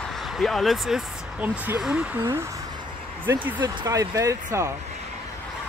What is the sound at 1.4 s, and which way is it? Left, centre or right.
Speech, right.